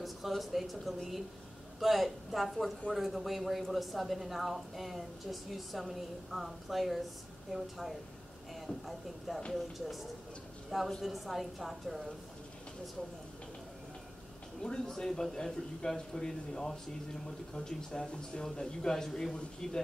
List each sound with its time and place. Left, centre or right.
0.0 s speech: centre
14.6 s a man's voice: centre